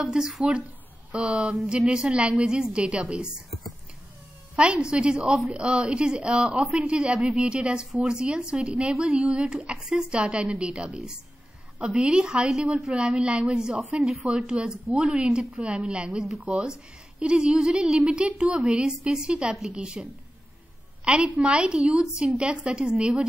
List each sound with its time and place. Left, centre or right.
0.0 s a woman's voice: centre
4.6 s a woman's voice: centre